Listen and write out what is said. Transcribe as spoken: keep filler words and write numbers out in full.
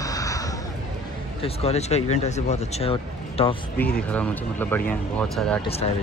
तो इस कॉलेज का इवेंट वैसे बहुत अच्छा है और टफ भी दिख रहा मुझे, मतलब बढ़िया है, बहुत सारे आर्टिस्ट आए हुए।